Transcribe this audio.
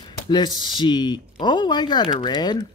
Let's see. Oh, I got a red.